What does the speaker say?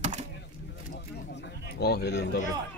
O, jeden dobry.